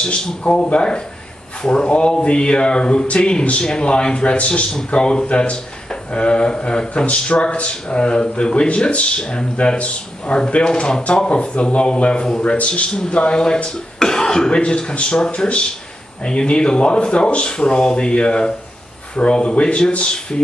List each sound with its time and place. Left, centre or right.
0.0 s a man's voice: left
11.2 s a man's voice: left